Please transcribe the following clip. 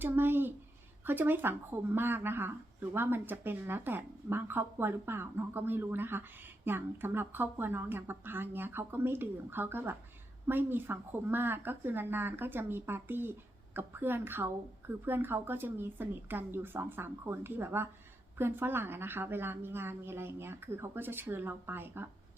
จะไม่สังคมมากนะคะ หรือว่ามันจะเป็นแล้วแต่บางครอบครัวหรือเปล่าน้องก็ไม่รู้นะคะ อย่างสำหรับครอบครัวน้องอย่างป๊าป๊าเงี้ยเขาก็ไม่ดื่มเขาก็แบบไม่มีสังคมมากก็คือนานๆก็จะมีปาร์ตี้กับเพื่อนเขาคือเพื่อนเขาก็จะมีสนิทกันอยู่สองสามคนที่แบบว่าเพื่อนฝรั่งอะนะคะ เวลามีงานมีอะไรอย่างเงี้ย คือเขาก็จะเชิญเราไปก็